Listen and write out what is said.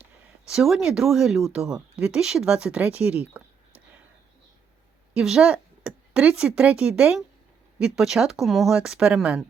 Сьогодні 2 лютого 2023 рік. І вже 33-й день від початку мого експерименту.